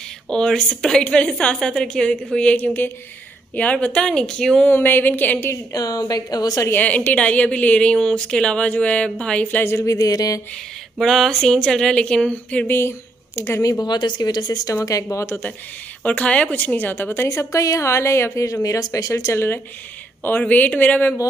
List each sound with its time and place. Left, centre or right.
0.3 s a woman's voice: centre
4.6 s a woman's voice: left
5.7 s a woman's voice: left
6.7 s a woman's voice: left
9.7 s speech: left
9.9 s a sound: left
11.0 s speech: centre; by 12.6 s left
12.6 s a woman's voice: left
13.7 s speech: left
16.0 s a woman's voice: left
20.2 s a woman's voice: left